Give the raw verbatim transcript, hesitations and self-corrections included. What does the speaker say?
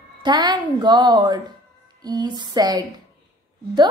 Thank God, he said. The